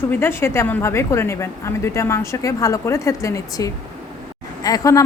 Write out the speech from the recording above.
সুবিধা সে তেমনভাবেই করে নেবেন। আমি দুইটা মাংসকে ভালো করে থেতলে নিচ্ছি। এখন।